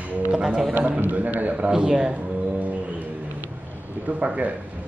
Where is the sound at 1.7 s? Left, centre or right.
Centre.